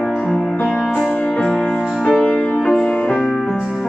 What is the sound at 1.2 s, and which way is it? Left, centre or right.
Music, left.